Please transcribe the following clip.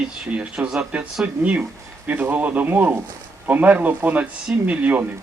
Що за 500 днів від Голодомору померло понад 7 мільйонів.